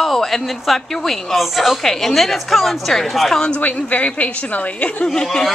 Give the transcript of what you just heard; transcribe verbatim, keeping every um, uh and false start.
Oh, and then flap your wings. Okay. Okay, and then it's Colin's turn, because Colin's waiting very patiently.